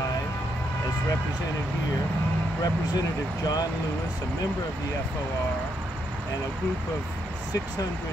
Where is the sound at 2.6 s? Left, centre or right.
Left.